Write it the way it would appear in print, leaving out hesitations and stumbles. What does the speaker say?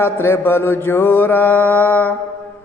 ಜಾತ್ರೆ ಬಲು ಜೋರ.